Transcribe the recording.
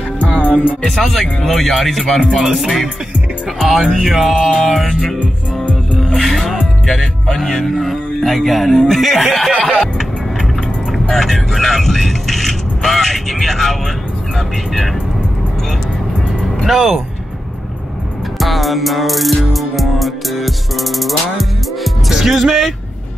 It sounds like Lil Yachty's about to fall asleep. Onion. Get it? Onion. I got it. Alright, there we go. Now I'm late. Alright, give me an hour and I'll be there. Cool? No. I know you want this for life. Excuse me?